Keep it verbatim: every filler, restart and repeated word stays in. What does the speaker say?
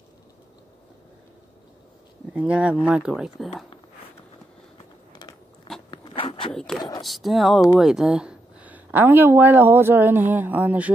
I'm gonna have a marker right there. Try to get it to stand. Oh wait, the I don't get why the holes are in here on the shirt.